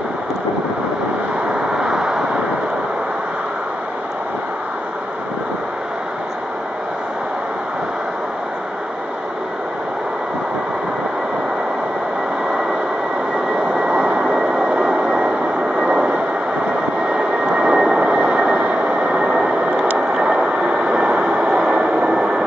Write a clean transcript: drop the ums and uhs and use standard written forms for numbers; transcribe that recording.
(no speech)